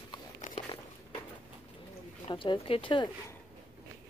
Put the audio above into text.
So let's get to it.